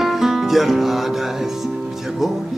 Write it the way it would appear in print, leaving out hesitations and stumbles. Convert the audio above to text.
Где радость, где горе.